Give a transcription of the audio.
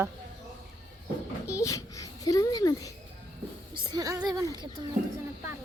সেরকম না, সেরকম যাইব না, তোমরা দুজনে পারো।